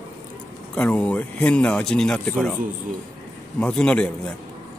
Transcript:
変な味になってから。そうそうそう。まずなるやろね。